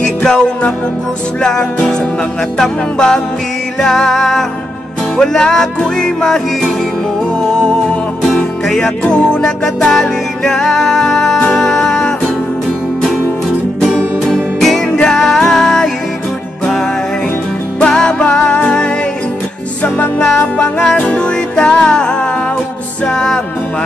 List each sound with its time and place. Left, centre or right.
0.0 s music: centre
1.4 s music: centre
8.6 s music: centre
13.7 s music: centre
14.9 s music: centre
17.7 s music: centre
20.2 s music: centre